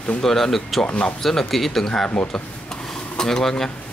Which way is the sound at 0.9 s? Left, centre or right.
Left.